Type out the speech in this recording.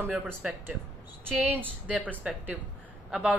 Your perspective, change their perspective about.